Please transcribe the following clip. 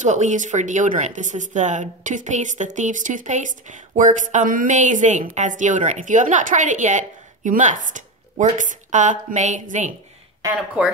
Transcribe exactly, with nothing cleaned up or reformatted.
What we use for deodorant. This is the toothpaste, the Thieves toothpaste. Works amazing as deodorant. If you have not tried it yet, you must. Works amazing. And of course,